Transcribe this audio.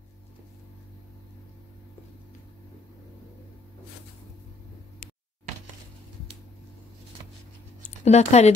Bu da kare.